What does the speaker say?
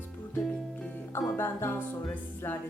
Burada bitti ama ben daha sonra sizlerle